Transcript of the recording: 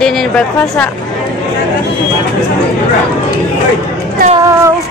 दिनैनि ब्रेकफास्टआ। हेलौ।